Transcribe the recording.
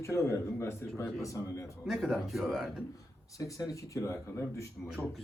Kilo verdim. Gastrik Çok iyi. bypass ameliyatı oldum. Ne kadar kilo verdin? 82 kiloya kadar düştüm hocam. Çok güzel.